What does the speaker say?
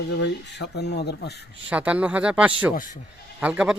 ভাই 57,500। 57,500। 500। হালকা পাতলা।